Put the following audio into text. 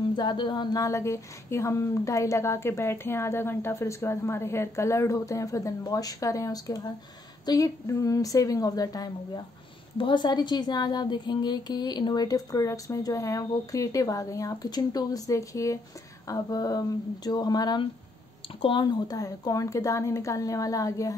ज़्यादा ना लगे कि हम डाई लगा के बैठे हैं आधा घंटा, फिर उसके बाद हमारे हेयर कलर्ड होते हैं, फिर then wash करें उसके बाद, तो ये saving of the time हो गया। बहुत सारी चीज़ें आज आप देखेंगे कि इनोवेटिव प्रोडक्ट्स में जो हैं वो क्रिएटिव आ गई हैं। आप किचन टूल्स देखिए, अब जो हमारा कॉर्न होता है, कॉर्न के दाने निकालने वाला आ गया।